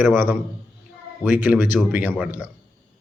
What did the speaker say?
ഭീകരവാദം ഒരിക്കലും വെച്ച് പൊറുപ്പിക്കാൻ പാടില്ല.